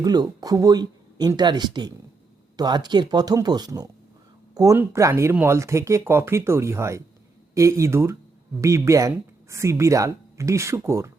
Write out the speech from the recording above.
এগুলো খুবই ইন্টারেস্টিং। তো আজকের প্রথম প্রশ্ন, কোন প্রাণীর মল থেকে কফি তৈরি হয়? এ ইঁদুর, বি ব্যাঙ, সি বিড়াল, ডি শূকর।